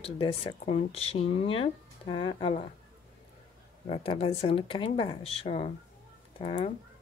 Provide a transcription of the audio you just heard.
Dessa continha, tá? Olha lá. Ela tá vazando cá embaixo, ó, tá?